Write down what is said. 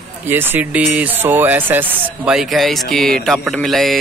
ये CD 100 SS bike है, इसकी टापट मिलाए।